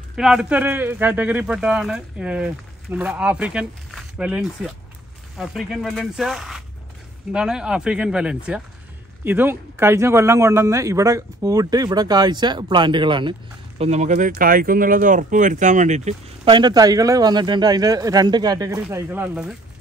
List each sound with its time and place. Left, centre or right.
0.1 s speech: centre